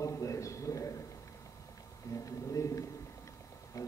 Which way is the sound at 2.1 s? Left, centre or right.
Left.